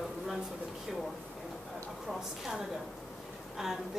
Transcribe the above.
Run for the Cure across Canada. And